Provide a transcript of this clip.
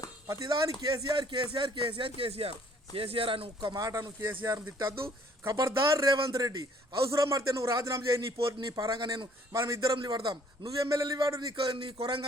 ప్రతిదాని కేసీఆర్ కేసీఆర్ కేసీఆర్ కేసీఆర్ కేసీఆర్ అని ఒక్క మాట నువ్వు కేసీఆర్ని తిట్టద్దు. ఖబర్దార్ రేవంత్ రెడ్డి, అవసరం పడితే నువ్వు రాజీనామా చేయి. నీ పరంగా నేను మనం ఇద్దరం పడదాం. నువ్వు ఎమ్మెల్యేలు ఇవ్వడు, నీ కొరంగా.